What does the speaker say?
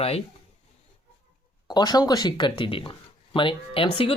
প্রায় অসংখ্য শিক্ষার্থীদের, মানে এমসিকিউ।